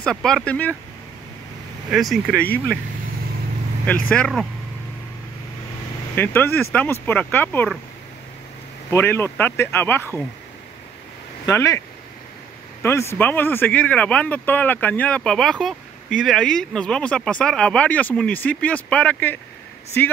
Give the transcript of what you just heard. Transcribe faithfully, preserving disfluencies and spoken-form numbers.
Esa parte, mira, es increíble el cerro. Entonces estamos por acá, por, por el Otate abajo, ¿sale? Entonces vamos a seguir grabando toda la cañada para abajo y de ahí nos vamos a pasar a varios municipios para que siga.